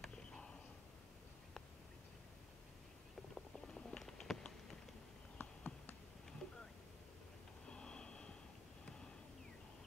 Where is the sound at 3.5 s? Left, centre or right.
Centre.